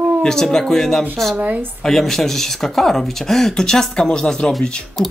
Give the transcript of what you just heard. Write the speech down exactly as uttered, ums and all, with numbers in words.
Jeszcze brakuje nam. Szaleństwo. A ja myślałem, że się z kakao robicie. To ciastka można zrobić.